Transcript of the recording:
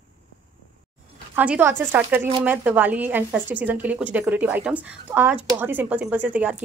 हाँ जी, तो आज से स्टार्ट कर रही हूँ मैं दिवाली and festive season के लिए कुछ डेकोरेटिव आइटम्स। तो आज बहुत ही सिंपल सिंपल से तैयार।